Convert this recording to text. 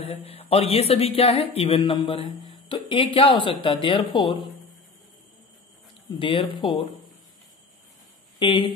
है और ये सभी क्या है, इवन नंबर है। तो ए क्या हो सकता है, देयरफॉर ए।